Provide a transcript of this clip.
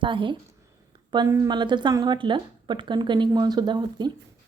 आहे, पण मला तर चांगलं वाटलं. पटकन कणिक मळूनसुद्धा होती.